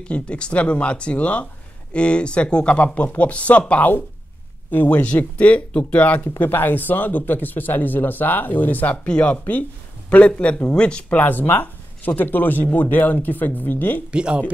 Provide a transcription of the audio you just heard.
Ki ekstrèmeman atiran, e se ke ou kapab pran pwòp san pa ou, e ou enjekte, doktè a ki prepare san, doktè ki espesyalize lan sa, yo rele sa PRP, Platelet Rich Plasma, se yon teknoloji modèn ki fèk vini. PRP.